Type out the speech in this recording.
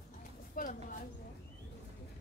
Dat is wel een vraag.